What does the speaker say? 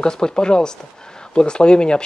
Господь, пожалуйста, благослови меня.